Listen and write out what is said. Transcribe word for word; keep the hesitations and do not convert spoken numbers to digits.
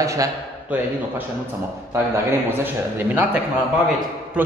Še, to je edino, kar še nucamo. Tako da gremo zdaj še laminatek nabavit.